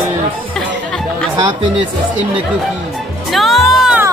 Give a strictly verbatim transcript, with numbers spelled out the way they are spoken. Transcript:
The happiness is in the cookie. No!